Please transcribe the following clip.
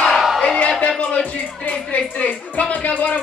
Ele até falou de 3, 3, 3. Calma que agora.